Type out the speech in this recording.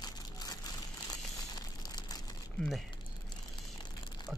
Ne.